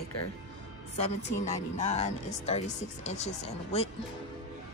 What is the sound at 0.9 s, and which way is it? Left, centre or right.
Speech, left.